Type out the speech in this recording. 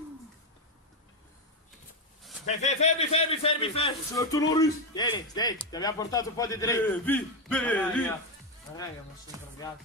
Fermi, fermi, fermi, fermi, fermi. Sono Norris. Vieni, Snake, ti abbiamo portato un po' di drink. Bevi, bevi. Ma raga, ma sono drogati.